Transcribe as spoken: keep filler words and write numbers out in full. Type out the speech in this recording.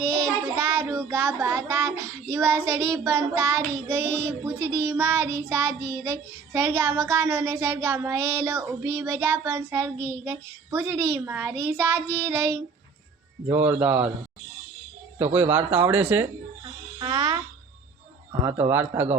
તારું ગાભા તાર દિવાસળી પણ તારી ગઈ, પૂંછડી મારી સાજી રહી. સળગ્યા મકાનો ને સળગ્યા મહેલો, ઊભી બજા પણ સળગી ગઈ, પૂંછડી મારી સાજી રહી. જોરદાર. તો કોઈ વાર્તા આવડે છે? હા. હા, તો વાર્તા ગાઓ.